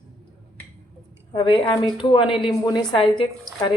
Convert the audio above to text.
હવે આ મીઠું અને લીંબુને સારી રીતે.